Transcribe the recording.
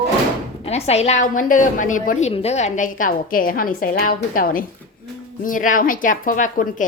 อันนั้นใส่ลาวเหมือนเดิม อันนี้บ่ถิ่มเด้อ อันใดเก่าแก่เฮานี่ใส่ลาวคือเก่านี่ มีราวให้จับเพราะว่าคนแก่